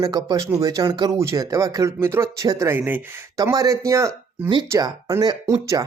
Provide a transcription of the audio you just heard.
કપાસનું વેચાણ કરવું છે તેવા ખેડૂત મિત્રો છેતરાય નહીં. તમારે ત્યાં નીચા અને ઊંચા.